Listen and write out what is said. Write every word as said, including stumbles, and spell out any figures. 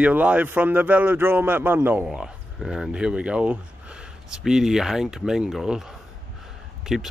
You're live from the Velodrome at Manoa. And here we go. Speedy Hank Mengel keeps